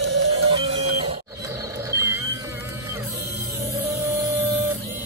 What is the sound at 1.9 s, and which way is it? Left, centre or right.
Music, centre.